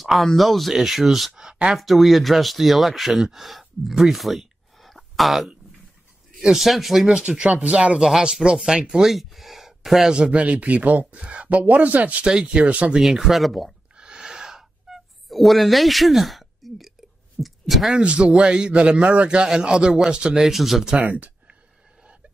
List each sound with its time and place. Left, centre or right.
0.0 s speech: centre
1.8 s speech: centre
7.2 s a man's voice: centre
7.4 s speech: right
8.0 s a man's voice: centre
9.1 s speech: centre
10.1 s speech: right
12.3 s a man's voice: centre
12.6 s speech: right
12.9 s speech: centre
13.9 s a sound: centre
17.4 s speech: centre
17.9 s a man's voice: right; by 20.9 s centre
20.9 s speech: right